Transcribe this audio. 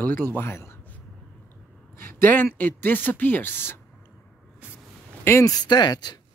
A little while. Then it disappears. Instead,